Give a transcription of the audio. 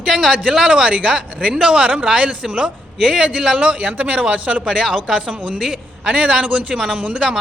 ముఖ్యంగా జిల్లాల వారీగా రెండో వారం రాయలసీమలో ఏ ఏ జిల్లాల్లో ఎంత మేర వర్షాలు పడే అవకాశం ఉంది అనే దాని గురించి మనం ముందుగా